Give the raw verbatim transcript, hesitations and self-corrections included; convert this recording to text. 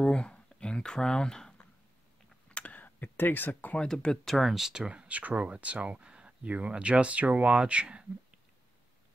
In crown. It takes a quite a bit turns to screw it, so you adjust your watch.